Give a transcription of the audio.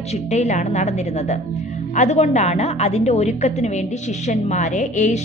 ചിട്ടയിലാണ് നടന്നിരുന്നത്. അതുകൊണ്ടാണ് അതിന്റെ ഒരുക്കത്തിന് വേണ്ടി ശിഷ്യന്മാരെ.